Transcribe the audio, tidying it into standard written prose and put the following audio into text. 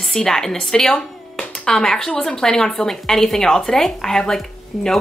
See that in this video. I actually wasn't planning on filming anything at all today. I have like no